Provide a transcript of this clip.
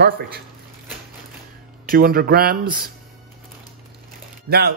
Perfect. 200 grams. Now,